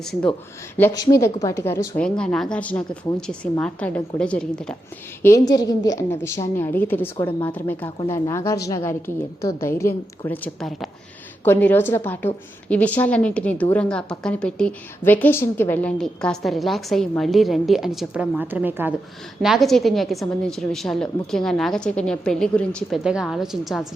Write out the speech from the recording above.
తెలిసిందో లక్ష్మీ దగ్గుబాటి గారు స్వయంగా నాగార్జునకి ఫోన్ చేసి మాట్లాడడం కూడా జరిగిందట. ఏం జరిగింది అన్న విషయాన్ని అడిగి తెలుసుకోవడం మాత్రమే కాకుండా నాగార్జున గారికి ఎంతో ధైర్యం కూడా చెప్పారట. కొన్ని రోజుల పాటు ఈ విషయాలన్నింటినీ దూరంగా పక్కన పెట్టి వెకేషన్కి వెళ్ళండి, కాస్త రిలాక్స్ అయ్యి మళ్ళీ రండి అని చెప్పడం మాత్రమే కాదు, నాగచైతన్యకి సంబంధించిన విషయాల్లో ముఖ్యంగా నాగచైతన్య పెళ్లి గురించి పెద్దగా ఆలోచించాల్సిన